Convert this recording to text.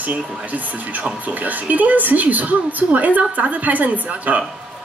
辛苦，还是词曲创作比较辛苦？一定是词曲创作。哎，你知道杂志拍摄，你只要这样。